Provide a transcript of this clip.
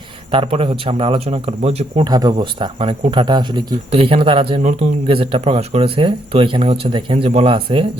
তারপরে হচ্ছে আমরা আলোচনা করব যে কোঠা ব্যবস্থা, মানে কোঠাটা আসলে কি। তো এখানে তারা যে নতুন গেজেটটা প্রকাশ করেছে, তো এখানে হচ্ছে দেখেন যে বলা আছে।